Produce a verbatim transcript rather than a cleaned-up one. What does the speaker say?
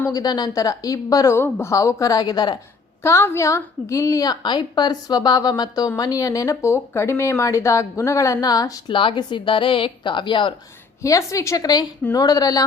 ಮುಗಿದ ನಂತರ ಇಬ್ಬರು ಭಾವುಕರಾಗಿದ್ದಾರೆ. ಕಾವ್ಯ ಗಿಲ್ಲಿಯ ಹೈಪರ್ ಸ್ವಭಾವ ಮತ್ತು ಮನೆಯ ನೆನಪು ಕಡಿಮೆ ಮಾಡಿದ ಗುಣಗಳನ್ನು ಶ್ಲಾಘಿಸಿದ್ದಾರೆ ಕಾವ್ಯ ಅವರು. ಎಸ್ ವೀಕ್ಷಕರೇ, ನೋಡಿದ್ರಲ್ಲ.